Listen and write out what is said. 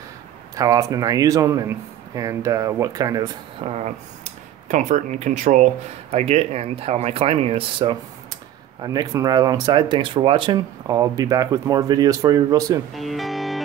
How often I use them and what kind of comfort and control I get and how my climbing is. So I'm Nick from Ride Alongside. Thanks for watching. I'll be back with more videos for you real soon.